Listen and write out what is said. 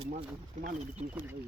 माणूस केली पाहिजे.